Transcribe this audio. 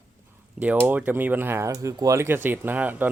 เดี๋ยวจะมีปัญหาคือกลัวลิขสิทธิ์นะฮะตอน